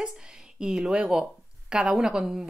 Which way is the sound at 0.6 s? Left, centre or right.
Centre.